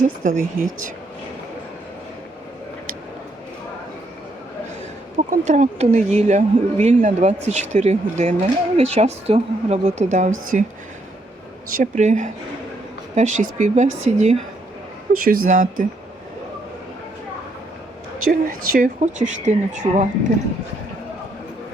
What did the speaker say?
Заздалегідь. По контракту неділя вільна 24 години, але часто роботодавці ще при першій співбесіді хочуть знати, чи хочеш ти ночувати.